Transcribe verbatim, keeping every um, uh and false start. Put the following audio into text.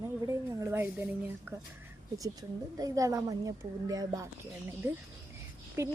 ഇവിടെയും ഞങ്ങൾ വഴുതനങ്ങയൊക്കെ വെച്ചിട്ടുണ്ട്. ദേ ഇതാണ് ആ മഞ്ഞപ്പൂവിന്റെ ആ ബാക്കിയാണ് ഇത്. പിന്നെ.